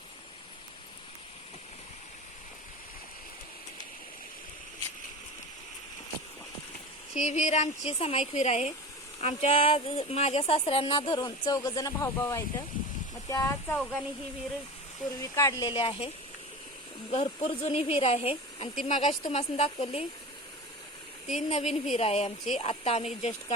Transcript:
ही विहीर आमची सामायिक विहीर आहे. माझ्या सासऱ्यांना धरून चौघजण भाऊभाऊ आहेत. मग त्या चौघांनी ही विहीर पूर्वी काढलेली आहे. भरपूर जुनी विहीर आहे आणि ती मगाशी तुम्हाला दाखवली, ती नवीन विहीर आहे आमची. आत्ता आम्ही जस्ट.